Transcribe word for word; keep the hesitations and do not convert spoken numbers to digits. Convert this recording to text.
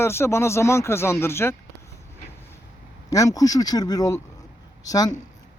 Bana zaman kazandıracak. Hem kuş uçur Birol. Sen.